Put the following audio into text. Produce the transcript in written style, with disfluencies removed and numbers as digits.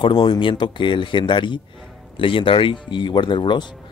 Movimiento que el Legendary y Warner Bros.